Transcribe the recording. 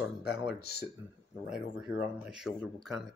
Sergeant Ballard's sitting right over here on my shoulder. We're kind of